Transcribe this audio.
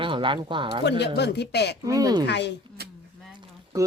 ล้านกว่าล้าน คนเยอะเบิ่งที่แปลกไม่เหมือนใคร แม่นอยู่ คือ